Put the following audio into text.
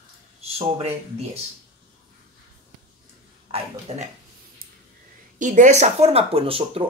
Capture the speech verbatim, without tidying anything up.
Sobre diez. Ahí lo tenemos. Y de esa forma, pues nosotros